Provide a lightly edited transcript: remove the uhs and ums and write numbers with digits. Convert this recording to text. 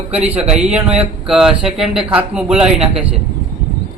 કરી શકાય. ઈયળનો એક સેકન્ડે ખાત્મો બોલાવી નાખે છે.